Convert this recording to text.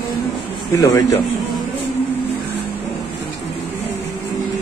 Pillow itu.